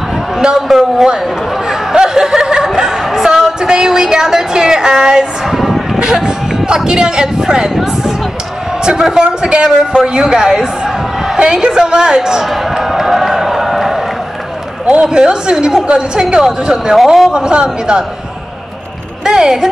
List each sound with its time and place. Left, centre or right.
0.6 s a man's voice: centre
1.7 s chuckle: centre
5.9 s a man's voice: centre
9.2 s a woman's voice: right
12.4 s a sound: centre
15.0 s a woman's voice: right
16.3 s a man's voice: centre
17.3 s a woman's voice: right
19.2 s a man's voice: centre